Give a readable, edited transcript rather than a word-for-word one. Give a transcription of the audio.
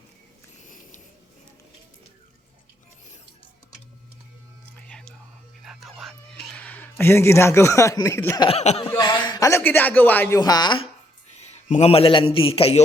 Ayan, oh, ginagawa nila. Ayan, ginagawa nila. Ano ginagawa nyo, ha? Mga malalandi kayo.